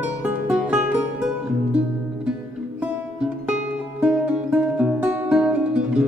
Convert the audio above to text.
(no speech)